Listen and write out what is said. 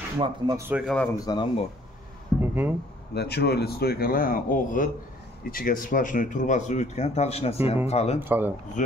Qimmat qimmat стойка larimizdan ham bor. Chiroyli стойка lar, og'ir, ichiga сплошной trubasi o'tgan, толщина si ham qalin. Qalin.